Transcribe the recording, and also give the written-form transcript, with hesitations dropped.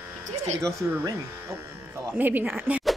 It's going to go through a ring. Oh, fell off. Maybe not.